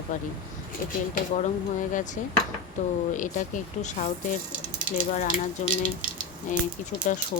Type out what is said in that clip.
পারি। এই তেলটা গরম হয়ে গেছে, তো এটাকে একটু সাউথের ফ্লেভার আনার জন্যে কিছুটা।